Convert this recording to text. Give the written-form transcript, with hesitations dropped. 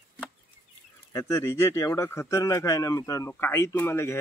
ह्याचा रिझल्ट एवढा खतरनाक आहे ना मित्रांनो, काही तुम्हाला घ्यायला.